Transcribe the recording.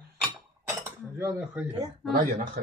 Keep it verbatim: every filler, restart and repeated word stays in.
这样能喝一我大姐能喝。